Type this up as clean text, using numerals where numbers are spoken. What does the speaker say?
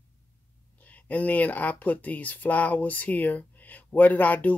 And then I put these flowers here. What did I do?